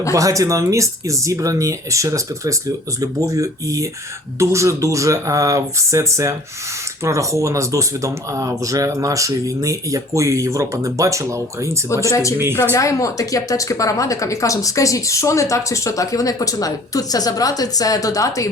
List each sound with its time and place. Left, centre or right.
0.1 s speech: right
12.0 s speech: left